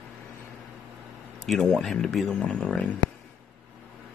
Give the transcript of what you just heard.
You don't want him to be the one in the ring.